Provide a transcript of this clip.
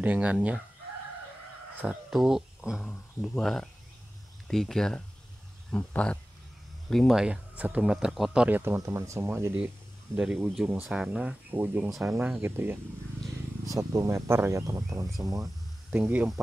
Bedengannya 1, 2, 3, 4, 5 ya, 1 meter kotor ya teman-teman semua. Jadi dari ujung sana ke ujung sana gitu ya, 1 meter ya teman-teman semua. Tinggi 4.